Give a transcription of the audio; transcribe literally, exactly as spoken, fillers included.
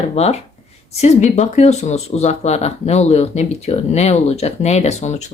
Var. Siz bir bakıyorsunuz uzaklara, ne oluyor, ne bitiyor, ne olacak, neyle sonuçlanacak.